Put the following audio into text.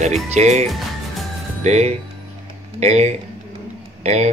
Dari C, D, E, F.